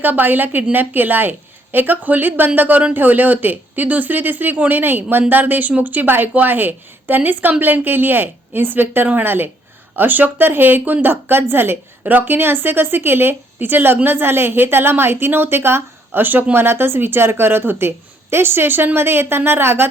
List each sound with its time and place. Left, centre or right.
0.0 s a woman's voice: right